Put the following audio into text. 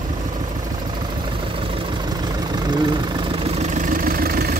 (no speech)